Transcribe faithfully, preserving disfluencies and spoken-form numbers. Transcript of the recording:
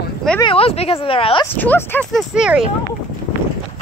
Maybe it was because of the rat. Let's, let's test this theory. No.